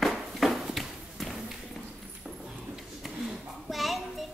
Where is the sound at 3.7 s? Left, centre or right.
Centre.